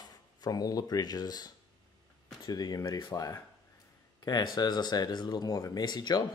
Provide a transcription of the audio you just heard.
from all the bridges to the humidifier. Okay, so as I said, it is a little more of a messy job.